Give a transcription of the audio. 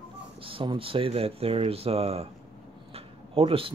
Some say that there's oldest